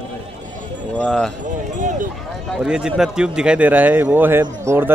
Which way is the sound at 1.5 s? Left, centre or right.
Right.